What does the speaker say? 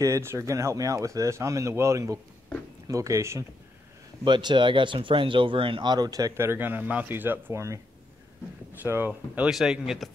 Kids are going to help me out with this. I'm in the welding vocation, but I got some friends over in Autotech that are going to mount these up for me. So at least I can get the